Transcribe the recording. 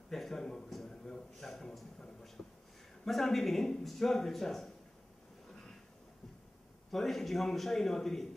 در اختیار ما بگذارن و در تماس می‌تونن باشن. مثلا ببینید، بسیار دلچسب، تاریخ جهانگشای نادری.